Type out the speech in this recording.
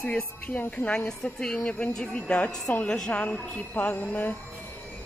Tu jest piękna, niestety jej nie będzie widać. Są leżanki, palmy.